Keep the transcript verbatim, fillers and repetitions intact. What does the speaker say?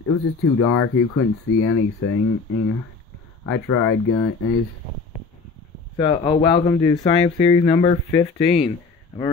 It was just too dark. You couldn't see anything. And I tried, guys. So, oh, welcome to Science Series number fifteen.